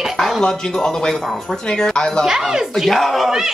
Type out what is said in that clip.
I love Jingle All the Way with Arnold Schwarzenegger. I love, yes! Jingle All the Way.